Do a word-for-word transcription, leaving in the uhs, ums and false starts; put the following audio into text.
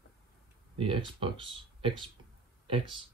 The Xbox X X.